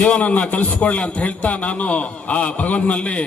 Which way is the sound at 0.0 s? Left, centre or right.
Left.